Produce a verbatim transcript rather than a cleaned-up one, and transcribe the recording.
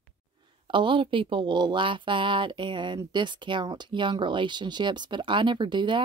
A lot of people will laugh at and discount young relationships, but I never do that.